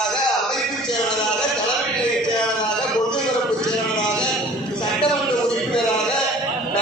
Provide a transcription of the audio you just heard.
அமைப்பு செயலாளராக, தலைமை நிலைய செயலாளராக, கொள்கை பரப்பு செயலாளராக, சட்டமன்ற உறுப்பினராக.